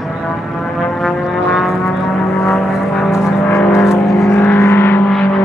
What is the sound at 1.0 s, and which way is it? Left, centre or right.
Music, centre.